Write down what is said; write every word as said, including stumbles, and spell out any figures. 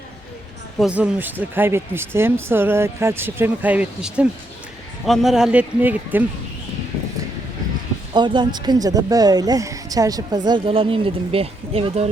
Bozulmuştu, kaybetmiştim. Sonra kart şifremi kaybetmiştim. Onları halletmeye gittim. Oradan çıkınca da böyle çarşı pazar dolanayım dedim bir eve doğru.